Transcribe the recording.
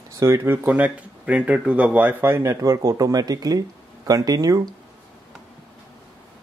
So it will connect printer to the Wi-Fi network automatically. Continue.